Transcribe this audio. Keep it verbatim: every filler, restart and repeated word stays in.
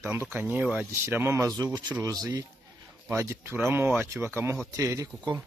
Bitandukanye, wagishyiramo amazu y'ubucuruzi, wagituramo, wacyubakamo hoteli kuko.